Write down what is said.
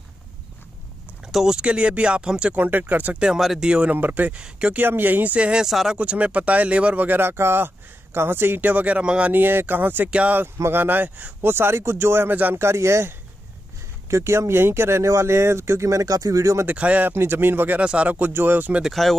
तो उसके लिए भी आप हमसे कांटेक्ट कर सकते हैं हमारे दिए हुए नंबर पे, क्योंकि हम यहीं से हैं, सारा कुछ हमें पता है, लेबर वगैरह का, कहाँ से ईंटें वगैरह मंगानी है, कहाँ से क्या मंगाना है, वो सारी कुछ जो है हमें जानकारी है, क्योंकि हम यहीं के रहने वाले हैं। क्योंकि मैंने काफ़ी वीडियो में दिखाया है अपनी ज़मीन वगैरह सारा कुछ जो है उसमें दिखाया हुआ।